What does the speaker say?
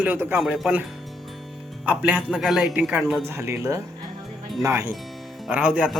होतं कांबळे, पण आपल्या हातनं काय लाईटिंग काढणं झालेलं नाही. राहू दे आता.